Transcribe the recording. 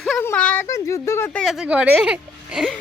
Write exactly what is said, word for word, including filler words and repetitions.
মা এখন যুদ্ধ করতে গেছে ঘরে।